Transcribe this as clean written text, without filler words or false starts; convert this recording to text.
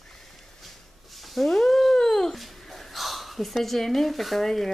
Esta es Jenny, que acaba de llegar.